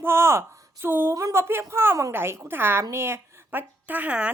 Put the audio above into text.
พอ สูมันบ่เพียงพอหม่องใด กูถามแหน่ ทหาร